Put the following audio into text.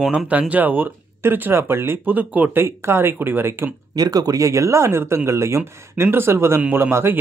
தஞ்சாவூர், திருச்சிராப்பள்ளி, புதுக்கோட்டை, காரைக்குடி வரைக்கும் இருக்கக்கூடிய எல்லா நிறுத்தங்கள்லையும் நின்று செல்வதன் மூலமாக.